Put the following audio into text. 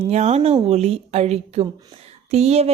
ஞான ஒளி அழிக்கும். தீயவை.